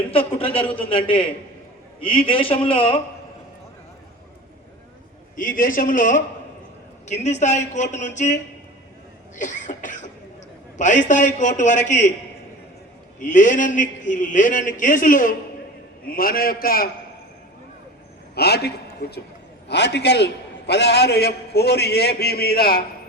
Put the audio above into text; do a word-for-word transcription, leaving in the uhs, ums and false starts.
ఎంత కుట్ర జరుగుతుందంటే ఈ దేశంలో ఈ దేశంలో కింది స్థాయి కోర్టు నుంచి పై స్థాయి కోర్టు వరకు లేనన్ని లేనన్ని కేసులు మన యొక్క ఆర్టికల్ కొంచెం ఆర్టికల్ పదహారు F four A B మీద.